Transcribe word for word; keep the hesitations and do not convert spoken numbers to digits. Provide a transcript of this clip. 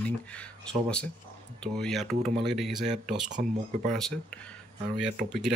চব আছে। তো ইয়াতো তোমালোকে দেখিছা, ইয়াত দহখন মক পেপাৰ আছে আৰু ইয়াত টপিককেইটা।